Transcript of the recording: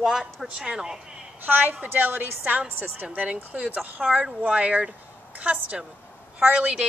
Watt per channel high fidelity sound system that includes a hardwired custom Harley.